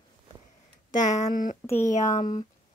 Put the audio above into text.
Then the